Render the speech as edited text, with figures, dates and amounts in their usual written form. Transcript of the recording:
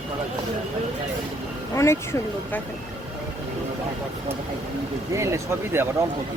অনেক সুন্দর দেখেন। সবই দেয়, আবার অল্প।